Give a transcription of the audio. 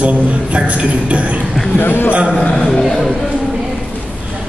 On Thanksgiving Day.